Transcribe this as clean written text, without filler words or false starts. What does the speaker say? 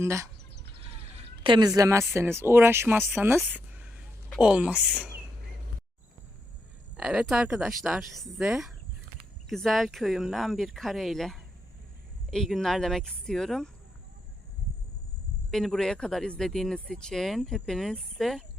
Temizlemezseniz, uğraşmazsanız olmaz. Evet arkadaşlar, size güzel köyümden bir kareyle iyi günler demek istiyorum. Beni buraya kadar izlediğiniz için hepinize.